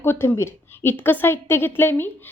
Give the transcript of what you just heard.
कोथिंबीर इतकं साहित्य घेतलं आहे मी.